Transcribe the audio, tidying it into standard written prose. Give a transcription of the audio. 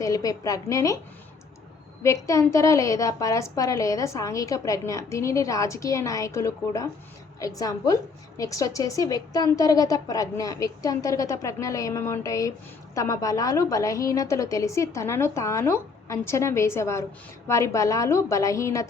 తెలిపే ప్రజ్ఞని వ్యక్తి అంతర లేదా పరస్పర లేదా సాంఘిక ప్రజ్ఞ. దీనిని రాజకీయ నాయకులు కూడా ఎగ్జాంపుల్. నెక్స్ట్ వచ్చేసి వ్యక్తి అంతర్గత ప్రజ్ఞ. వ్యక్తి అంతర్గత ప్రజ్ఞలు ఏమేమి ఉంటాయి? తమ బలాలు బలహీనతలు తెలిసి తనను తాను అంచనా వేసేవారు. వారి బలాలు బలహీనతలు.